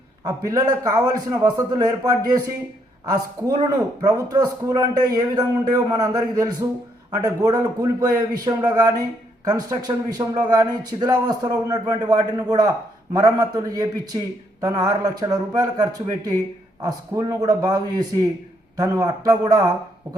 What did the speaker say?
ఆ పిల్లలకు కావాల్సిన వసతులు ఏర్పాటు చేసి ఆ స్కూలును, ప్రభుత్వ స్కూల్ అంటే ఏ విధంగా ఉంటాయో మన అందరికీ తెలుసు. అంటే గోడలు కూలిపోయే విషయంలో కానీ, కన్స్ట్రక్షన్ విషయంలో కానీ, శిథిలావస్థలో ఉన్నటువంటి వాటిని కూడా మరమ్మతులు చేపించి తను 6 లక్షల రూపాయలు ఖర్చు పెట్టి ఆ స్కూల్ను కూడా బాగు చేసి తను అట్లా కూడా ఒక.